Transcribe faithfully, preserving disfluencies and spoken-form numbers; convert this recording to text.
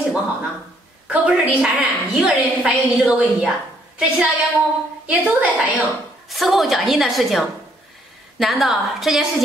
怎么好呢？可不是李珊珊一个人反映你这个问题啊，这其他员工也都在反映私扣奖金的事情。难道这件事情？